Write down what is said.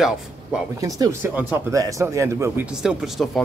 Shelf. Well, we can still sit on top of there. It's not the end of the world. We can still put stuff on.